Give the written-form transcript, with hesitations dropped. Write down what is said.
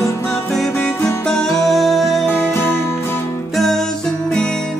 My baby goodbye doesn't mean.